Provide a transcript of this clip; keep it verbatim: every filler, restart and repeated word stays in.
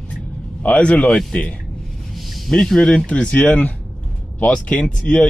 Also Leute, mich würde interessieren, was kennt ihr?